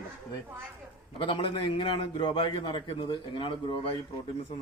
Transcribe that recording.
അതെ. അപ്പൊ നമ്മളിന്ന് എങ്ങനെയാണ് ഗ്രോ ബാഗ് നിറയ്ക്കുന്നത്, എങ്ങനെയാണ് grow bag protein mix.